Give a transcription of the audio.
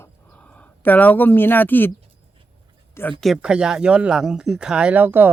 แต่เราก็มีหน้าที่ เก็บขยะย้อนหลังคือขายแล้วก็